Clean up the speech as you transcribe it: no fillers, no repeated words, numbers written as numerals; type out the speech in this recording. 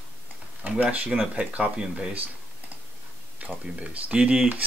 I'm actually gonna copy and paste. Copy and paste. DD.